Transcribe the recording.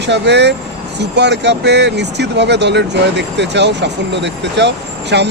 হিসাবে সুপার কাপে নিশ্চিতভাবে দলের জয় দেখতে চাও, সাফল্য দেখতে চাও।